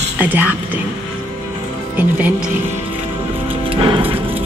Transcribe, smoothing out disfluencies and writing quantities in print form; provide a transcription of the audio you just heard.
Adapting, inventing.